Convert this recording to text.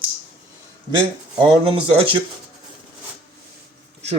Ve ağırlığımızı açıp